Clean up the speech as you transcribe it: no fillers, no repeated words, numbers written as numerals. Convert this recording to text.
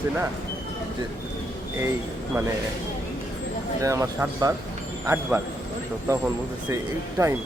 না যে এই মানে এটা আমার 7 বার 8 বার, তো তখন বলতেছে এই টাইম।